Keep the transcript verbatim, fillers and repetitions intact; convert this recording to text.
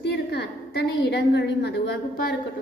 இருக்க அத்தனை இடங்களையும், அது வகுப்பாக இருக்கட்டும்.